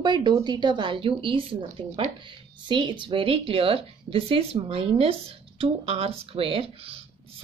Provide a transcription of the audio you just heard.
By dou theta value is nothing but, see, it's very clear, this is minus 2r square.